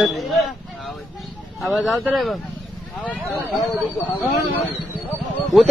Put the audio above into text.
આવાજ આવતો રે.